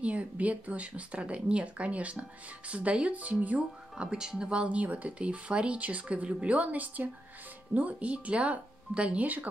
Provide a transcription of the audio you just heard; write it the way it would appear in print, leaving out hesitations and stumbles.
Бед, в общем, страданий. Нет, конечно, создают семью обычно на волне вот этой эйфорической влюбленности, ну и для дальнейшей.